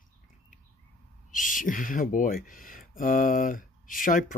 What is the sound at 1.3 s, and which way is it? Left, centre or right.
Speech, left.